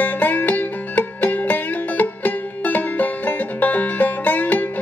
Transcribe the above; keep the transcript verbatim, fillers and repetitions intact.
(no speech)